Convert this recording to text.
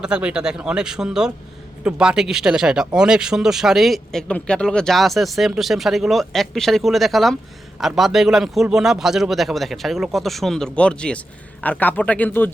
থাকবে এটা দেখেন অনেক সুন্দর, একটু বাটিক স্টাইলের শাড়িটা, অনেক সুন্দর শাড়ি, একদম ক্যাটালগে যা আছে same to same শাড়িগুলো। এক পিস শাড়ি খুলে দেখালাম, আর বাদ বাকিগুলো আমি খুলবো না, ভাজের উপর দেখাবো। দেখেন শাড়িগুলো কত সুন্দর গর্জিয়াস, আর কাপড়টা কিন্তু।